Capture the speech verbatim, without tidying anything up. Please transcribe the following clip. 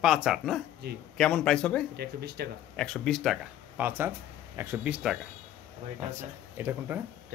পাঁচ আট না? জি। কেমন প্রাইস হবে? এটা একশো বিশ টাকা। একশো বিশ টাকা, পাঁচ আট একশো বিশ টাকা। আচ্ছা, এটা কোনটা?